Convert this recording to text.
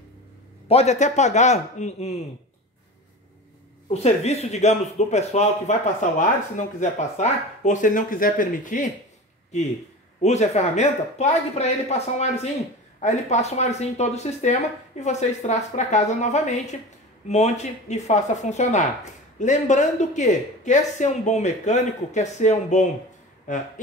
Pode até pagar o serviço, digamos, do pessoal que vai passar o ar, se não quiser passar, ou se ele não quiser permitir que use a ferramenta, pague para ele passar um arzinho. Aí ele passa um arzinho em todo o sistema e vocês trazem para casa novamente, monte e faça funcionar. Lembrando que quer ser um bom mecânico, quer ser um bom